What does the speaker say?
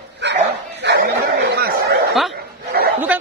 Hah? Lu kan.